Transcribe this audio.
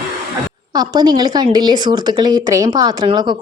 അപ്പോൾ നിങ്ങൾ കണ്ടില്ലേ സുഹൃത്തുക്കളെ, ഇത്രയും പാത്രങ്ങളൊക്കെ.